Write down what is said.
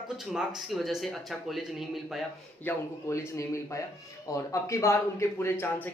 कुछ मार्क्स की वजह से अच्छा कॉलेज नहीं मिल पाया या उनको कॉलेज नहीं मिल पाया, और अब की बार उनके पूरे चांस है।